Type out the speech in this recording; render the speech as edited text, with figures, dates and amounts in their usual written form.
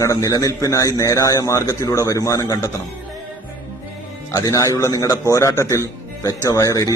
നിങ്ങളുടെ നിലനിൽപ്പിനായി നേരായ മാർഗത്തിലൂടെ വരുമാനം കണ്ടെത്തണം. അതിനായുള്ള നിങ്ങളുടെ പോരാട്ടത്തിൽ പെറ്റ വയറെരി.